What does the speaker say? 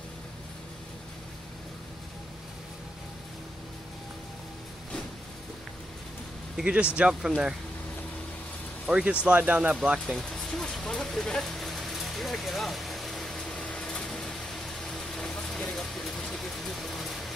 You could just jump from there. Or you could slide down that black thing. It's too much fun up here, man. You gotta get up. Fucking getting up here. It looks like it's.